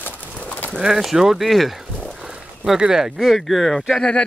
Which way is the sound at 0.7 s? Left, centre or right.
Centre.